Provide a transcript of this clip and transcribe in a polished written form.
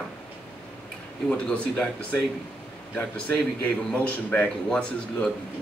He went to go see Dr. Sebi. Dr. Sebi gave him motion back, and once his little